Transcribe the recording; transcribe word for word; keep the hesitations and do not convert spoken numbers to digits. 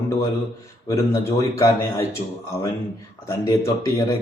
കൊണ്ടുവരുന്ന ജോലിക്കാരനെ അയച്ചു. അവൻ തന്റെ തൊട്ടി.